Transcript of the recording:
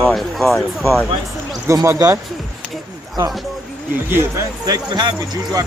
Fire, fire, fire. What's good, my guy? Yeah. Man, thank you for having me, Juju. I